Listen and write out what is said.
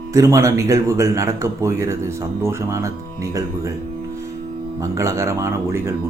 திருமண நிகழ்வுகள் நடக்கப் போகிறது. சந்தோஷமான நிகழ்வுகள், மங்களகரமான ஒளிகள்.